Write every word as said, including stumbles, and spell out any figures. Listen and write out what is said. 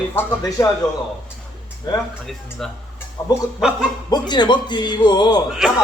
밥값 내셔야죠. 예? 가겠습니다. 아, 먹고 먹 먹지네 먹지 이분.